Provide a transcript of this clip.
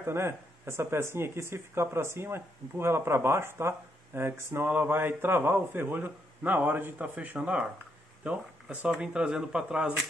Né? Essa pecinha aqui, se ficar para cima, empurra ela para baixo, tá? Que senão ela vai travar o ferrolho na hora de estar fechando a arma. Então é só vir trazendo para trás aqui.